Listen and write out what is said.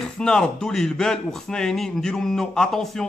خصنا نردوا ليه البال وخصنا يعني نديروا منه attention.